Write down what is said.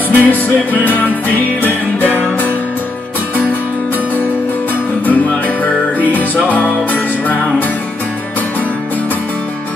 Me sleep when I'm feeling down. And unlike her, he's always round.